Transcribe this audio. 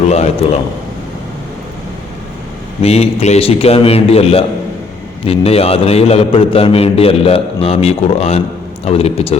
ആയത്തുകളാണ്. നീ ക്ലേശിക്കാൻ വേണ്ടിയല്ല, നിന്നെ യാതനയിൽ അകപ്പെടുത്താൻ വേണ്ടിയല്ല നാം ഈ ഖുർആൻ അവതരിപ്പിച്ചത്.